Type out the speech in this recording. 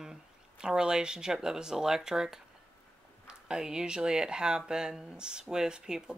A relationship that was electric. Usually it happens with people